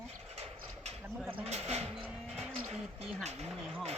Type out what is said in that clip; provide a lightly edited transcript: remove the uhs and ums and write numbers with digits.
แล้วมึงก็ไป ตีแน่ มึงก็ตีไห้เมื่อยห้อง